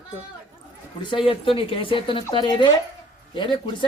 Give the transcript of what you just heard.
కుడిసె ఎత్తు నీకేసేత్తునిస్తారు. ఏదే ఏదే కుడిసె.